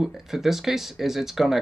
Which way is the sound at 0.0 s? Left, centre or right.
Centre.